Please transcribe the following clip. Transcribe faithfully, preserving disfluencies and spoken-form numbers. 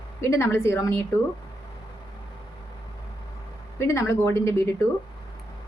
വീണ്ടും നമ്മൾ സീറോ മണി ഇട്ടു. വീണ്ടും നമ്മൾ ഗോൾഡിന്റെ ബീഡ് ഇട്ടു.